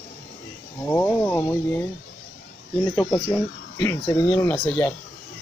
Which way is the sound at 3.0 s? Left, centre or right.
Left.